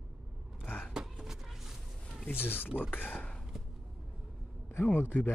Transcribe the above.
But these just look, they don't look too bad.